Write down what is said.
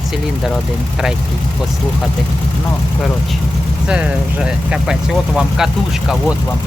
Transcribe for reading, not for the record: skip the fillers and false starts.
Циліндр один, третій, послухати. Ну, короче, це вже капець. От вам катушка, от вам.